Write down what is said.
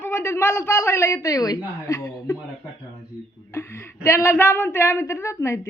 म्हणतात मला चालायला येतंय होय. नाही बाबा, मला कटाळा येतो. त्यांना जा म्हणतोय आम्ही तरी जात नाही ते.